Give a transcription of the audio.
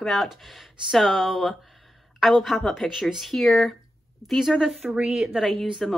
About. So I will pop up pictures here. These are the three that I use the most.